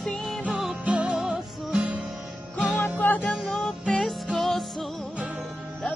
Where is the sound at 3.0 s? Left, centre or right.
Left.